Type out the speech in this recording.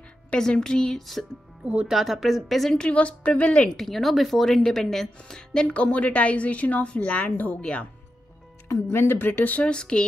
Peasantry होता था, peasantry was prevalent before independence. Then commoditization of land हो गया। When the Britishers came.